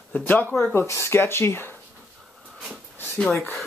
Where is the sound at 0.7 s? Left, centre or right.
Left.